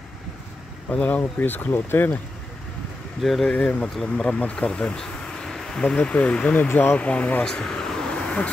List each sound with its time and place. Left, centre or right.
0.9 s speech: left
3.2 s speech: centre
3.5 s speech: left
3.8 s speech: centre
4.6 s bee: centre
5.9 s speech: left
6.7 s speech: left
7.0 s speech: left
7.4 s a sound: centre